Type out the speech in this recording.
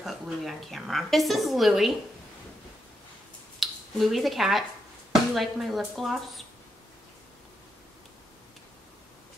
Put Louie on camera. This is Louie. Louie the cat. Do you like my lip gloss?